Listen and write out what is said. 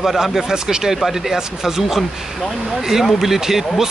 Aber da haben wir festgestellt bei den ersten Versuchen, E-Mobilität muss